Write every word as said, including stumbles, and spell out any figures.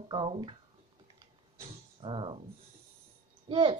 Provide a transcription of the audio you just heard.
Gold. Um, yeah.